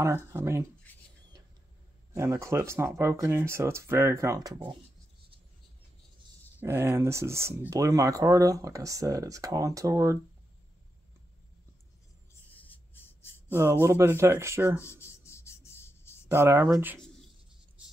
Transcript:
I mean, and the clip's not poking you, so it's very comfortable. And this is some blue micarta. Like I said, it's contoured. A little bit of texture, about average.